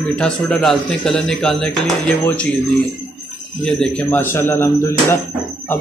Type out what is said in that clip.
मीठा सोडा डालते हैं कलर निकालने के लिए, ये वो चीज़ नहीं है। ये देखें माशाअल्लाह अल्हम्दुलिल्लाह। अब।